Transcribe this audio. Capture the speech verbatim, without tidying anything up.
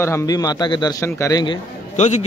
और हम भी माता के दर्शन करेंगे। तो।